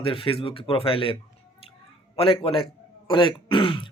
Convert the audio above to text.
Facebook প্রোফাইলে অনেক অনেক অনেক।